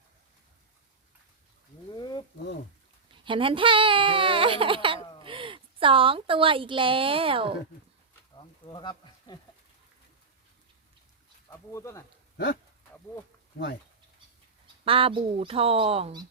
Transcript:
โอ้ แฮนแฮนแทนสองตัวอีกแล้ว สองตัวครับปลาบูตัวไหน ฮะ ปลาบู ไม่ ปลาบูทอง